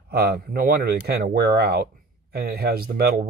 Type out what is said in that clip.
No wonder they kind of wear out. And it has the metal